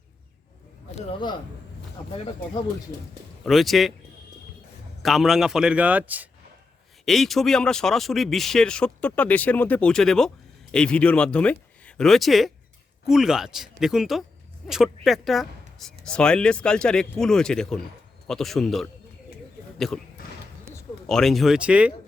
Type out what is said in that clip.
আচ্ছা দাদা, আপনাকে একটা কথা বলছি। রয়েছে কামরাঙা ফলের গাছ। এই ছবি আমরা সরাসরি বিশ্বের 70টা দেশের মধ্যে পৌঁছে দেব এই ভিডিওর মাধ্যমে। রয়েছে কুল গাছ, দেখুন তো ছোট্ট একটা সয়েললেস কালচারে কুল হয়েছে, দেখুন কত সুন্দর। দেখুন অরেঞ্জ হয়েছে।